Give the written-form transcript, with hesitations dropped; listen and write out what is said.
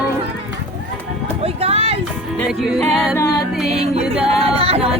Uy, guys! That you have nothing, you got.